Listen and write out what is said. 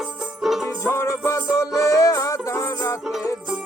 যদি ঝড় বাদলে আধা রাতে।